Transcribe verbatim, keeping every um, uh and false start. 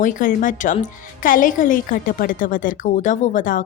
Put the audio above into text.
நோய்கள் மற்றும் கலைகளை கட்டுப்படுத்துவதற்கு உதவுவதாக.